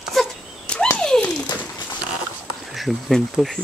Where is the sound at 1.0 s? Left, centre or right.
Centre.